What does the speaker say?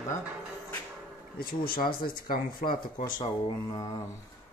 Da? Deci ușa asta este camuflată cu așa un